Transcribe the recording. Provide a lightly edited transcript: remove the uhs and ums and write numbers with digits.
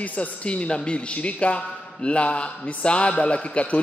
1962 shirika la misaada la Kikatoliki.